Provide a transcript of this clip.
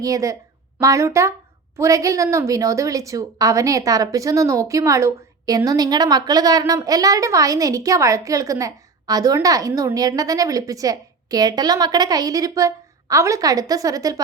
ത്. മാളൂട്ടാ, പുറകിൽ നിന്നും വിനോദ് വിളിച്ചു. അവനെ തറപ്പിച്ചൊന്ന് നോക്കി മാളു. എന്നും നിങ്ങളുടെ മക്കള് കാരണം എല്ലാവരുടെയും വായിന്ന് എനിക്കാ വഴക്ക് കേൾക്കുന്നേ. അതുകൊണ്ടാ ഇന്ന് ഉണ്ണിയേട്ടനെ തന്നെ വിളിപ്പിച്ചേ. കേട്ടല്ലോ മക്കളുടെ കയ്യിലിരിപ്പ്. അവള് കടുത്ത സ്വരത്തിൽ.